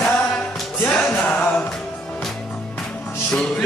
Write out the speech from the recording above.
Diana.